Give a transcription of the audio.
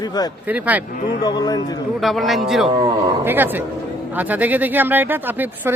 35 35 2990। 2990। ঠিক আছে। আচ্ছা, দেখি দেখি আমরা এটা আপনি সরে।